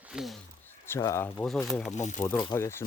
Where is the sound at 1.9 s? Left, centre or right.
Left.